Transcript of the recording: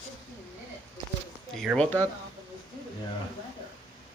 You hear about that? Yeah.